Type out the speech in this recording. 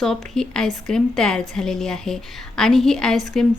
Soft ही ice cream तयार झालेली आहे आणि ही आईस्क्रीम.